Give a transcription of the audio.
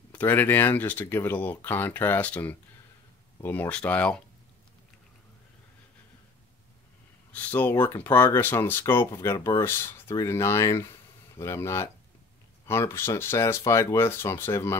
threaded in just to give it a little contrast and a little more style. Still a work in progress on the scope. I've got a Burris 3-9 that I'm not 100% satisfied with, so I'm saving my